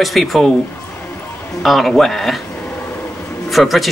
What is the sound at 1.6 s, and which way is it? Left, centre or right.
Speech, centre.